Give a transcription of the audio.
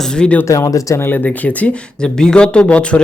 ভিডিওতে আমাদের চ্যানেলে দেখিয়েছি যে বিগত বছরে।